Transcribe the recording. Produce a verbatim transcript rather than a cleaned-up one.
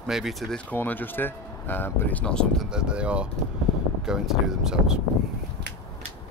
maybe to this corner just here, um, but it's not something that they are going to do themselves.